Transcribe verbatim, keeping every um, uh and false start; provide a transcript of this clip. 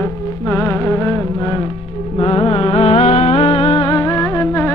நா, நா, நா.